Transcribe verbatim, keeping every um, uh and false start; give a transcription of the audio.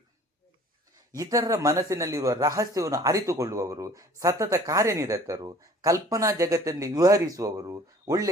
ಇತರರ ಮನಸ್ಸಿನಲ್ಲಿರುವ ರಹಸ್ಯವನ್ನು ಅರಿತುಕೊಳ್ಳುವವರು, ಸತತ ಕಾರ್ಯನಿರತರು, ಕಲ್ಪನಾ ಜಗತ್ತಿನಲ್ಲಿ ವಿಹರಿಸುವವರು, ಒಳ್ಳೆ.